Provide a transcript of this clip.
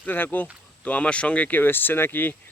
থাকো। তো আমার সঙ্গে কেউ এসছে নাকি?